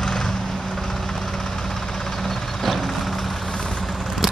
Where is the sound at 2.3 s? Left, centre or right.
Centre.